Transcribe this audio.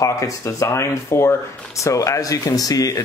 Pocket's designed for. So as you can see, it